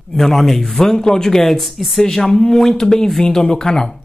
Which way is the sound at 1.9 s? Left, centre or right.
Centre.